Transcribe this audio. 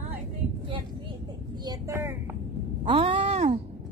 Ah, ito yung theater. Ah.